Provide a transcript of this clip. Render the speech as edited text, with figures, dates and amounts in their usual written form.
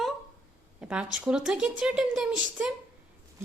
Ben çikolata getirdim demiştim.